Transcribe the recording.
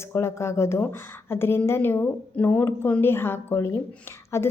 ಬಳಸ್ಕೊಳ್ಳೋಕ್ಕಾಗೋದು. ಅದರಿಂದ ನೀವು ನೋಡ್ಕೊಂಡು ಹಾಕ್ಕೊಳ್ಳಿ ಅದು.